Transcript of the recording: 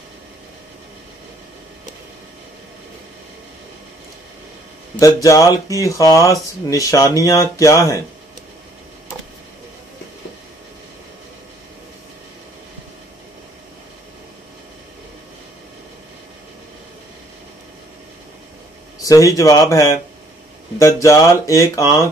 दज्जाल की ख़ास निशानियां क्या हैं? सही जवाब है, दज्जाल एक आंख।